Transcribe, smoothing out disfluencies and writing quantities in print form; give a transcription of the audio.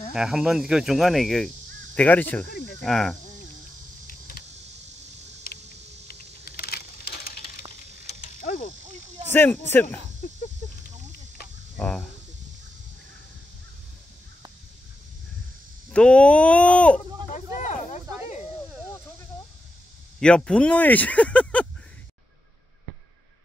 아, 한번 그 중간에 그 대가리 쳐. 아. 아이고. 쌤. 아. 또. 야, 분노의.